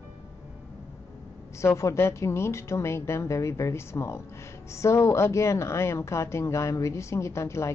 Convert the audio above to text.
So for that you need to make them very, very small. So again, I am cutting, I am reducing it until I